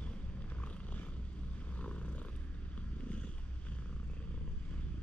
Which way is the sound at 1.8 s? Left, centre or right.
Left.